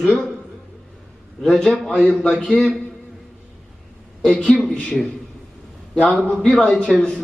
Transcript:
Recep ayındaki ekim işi. Yani bu bir ay içerisinde.